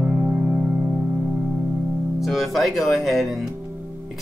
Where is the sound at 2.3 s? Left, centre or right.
Centre.